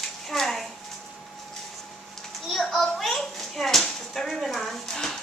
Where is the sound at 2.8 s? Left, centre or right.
Centre.